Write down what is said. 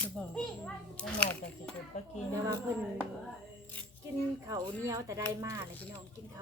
บ่ จังหน่อยจะสิขึ้นไปกิน แต่ว่าเพิ่น กินข้าวเหนียวแต่ได้มาเลยพี่น้องกินข้าว